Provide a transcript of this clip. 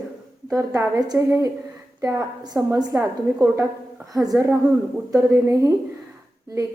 तर दाव्याचे हे त्या समन्सला तुम्ही कोर्टात हजर राहून उत्तर देणेही.